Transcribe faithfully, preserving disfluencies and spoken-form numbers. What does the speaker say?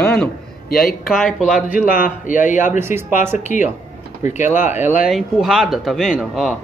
E aí cai pro lado de lá. E aí abre esse espaço aqui, ó. Porque ela, ela é empurrada, tá vendo? Ó.